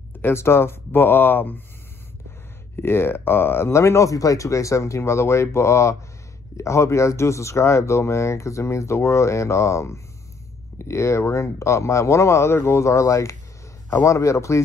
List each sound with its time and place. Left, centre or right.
0.2 s speech: left
2.7 s a man's voice: left